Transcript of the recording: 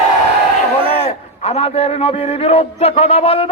তাহলে আমাদের নবীর বিরুদ্ধে কথা বলবে।